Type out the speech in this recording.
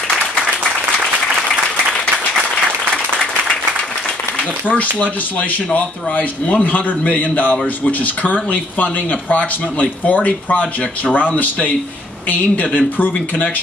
The first legislation authorized $100 million, which is currently funding approximately 40 projects around the state aimed at improving connections.